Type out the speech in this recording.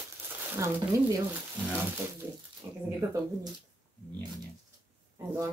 Não, tu me deu. Não. Quer dizer, é que essa aqui tá tão bonita. Minha, minha. É do.